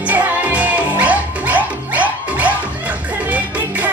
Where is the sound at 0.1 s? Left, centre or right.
Centre.